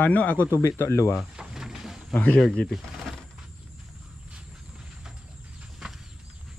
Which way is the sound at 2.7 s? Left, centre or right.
Centre.